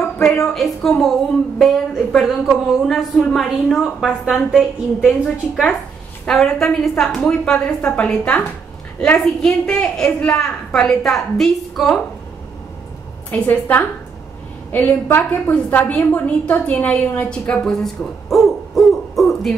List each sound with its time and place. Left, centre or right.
0.5 s a woman's voice: centre
13.3 s a woman's voice: left; by 19.5 s centre